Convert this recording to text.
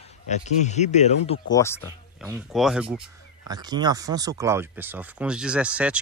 É aqui em Ribeirão do Costa. É um córrego aqui em Afonso Cláudio, pessoal. Fica uns 17